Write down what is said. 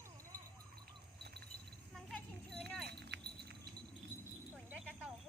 มันแค่ชื้นๆหน่อย ฝนก็จะตก